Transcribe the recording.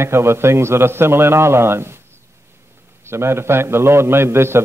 Over things that are similar in our lives. As a matter of fact, the Lord made this a